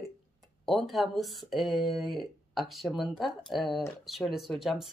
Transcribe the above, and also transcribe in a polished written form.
10 Temmuz akşamında şöyle söyleyeceğim.